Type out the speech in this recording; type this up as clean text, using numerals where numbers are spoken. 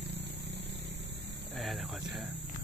ଏ ଦେଖ ସେ।